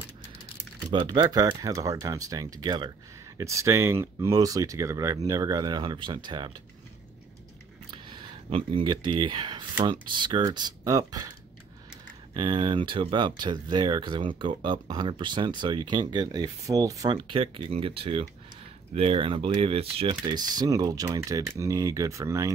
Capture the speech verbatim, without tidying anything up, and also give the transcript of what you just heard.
But the backpack has a hard time staying together. It's staying mostly together, but I've never gotten it a hundred percent tabbed. You can get the front skirts up and to about to there, 'cause it won't go up a hundred percent, so you can't get a full front kick. You can get to there, and I believe it's just a single jointed knee, good for nine.